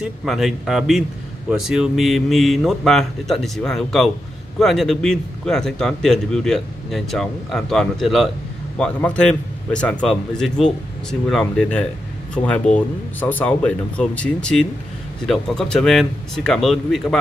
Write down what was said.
Ship màn hình pin của Xiaomi Mi Note 3 đến tận địa chỉ khách hàng yêu cầu. Quý hàng nhận được pin, quý hàng thanh toán tiền thì bưu điện nhanh chóng, an toàn và tiện lợi. Mọi thắc mắc thêm về sản phẩm, về dịch vụ, xin vui lòng liên hệ 024 66 750 99 di động cao cấp.vn. Xin cảm ơn quý vị các bạn.